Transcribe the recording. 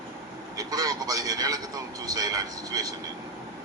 ఎప్పుడో ఒక 15 ఏళ్ల క్రితం చూసా ఇలాంటి సిచ్యువేషన్ నేను.